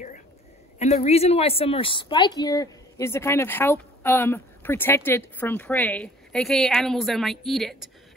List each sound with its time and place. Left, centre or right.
0.7 s a woman's voice: left; by 7.9 s centre